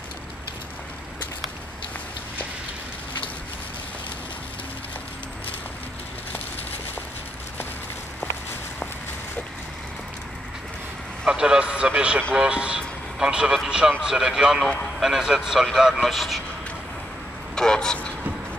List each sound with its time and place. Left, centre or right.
11.2 s speech: centre
12.7 s vehicle: centre
13.7 s speech: centre
17.6 s vehicle: centre